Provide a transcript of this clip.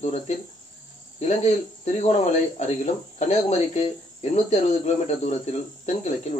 தூரத்தில் இலங்கையில் திரிகோணமலை அருகிலும், கன்னியாகுமரிக்கு 860 கிலோமீட்டர் தூரத்தில் தென்கிழக்கில்.